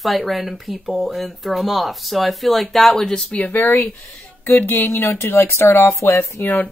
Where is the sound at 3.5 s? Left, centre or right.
Left.